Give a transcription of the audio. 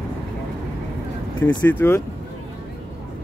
Can you see through it?